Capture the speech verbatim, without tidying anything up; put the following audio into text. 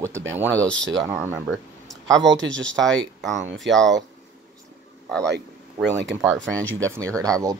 With the Band. One of those two, I don't remember. High Voltage is tight. Um, if y'all are like real Linkin Park fans, you've definitely heard High Voltage.